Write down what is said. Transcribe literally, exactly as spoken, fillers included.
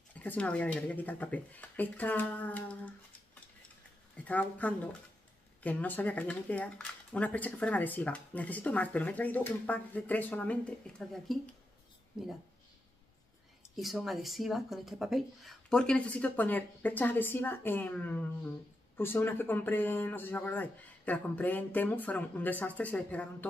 Es casi no la voy a ver, le voy a quitar el papel. Esta... Estaba buscando, que no sabía que había en Ikea, unas perchas que fueran adhesivas. Necesito más, pero me he traído un pack de tres solamente. Estas de aquí, mirad. Y son adhesivas con este papel, porque necesito poner perchas adhesivas en... Puse unas que compré, no sé si os acordáis, que las compré en Temu, fueron un desastre, se despegaron todas.